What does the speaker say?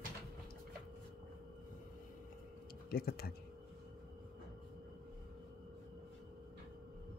깨끗하게.